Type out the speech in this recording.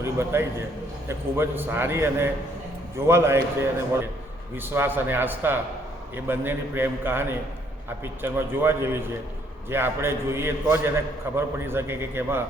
બતાવી છે એ ખૂબ જ સારી અને જોવાલાયક છે અને વિશ્વાસ અને આસ્થા એ બંનેની પ્રેમ કહાની આ પિક્ચરમાં જોવા જેવી છે, જે આપણે જોઈએ તો જ એને ખબર પડી શકે કે એમાં.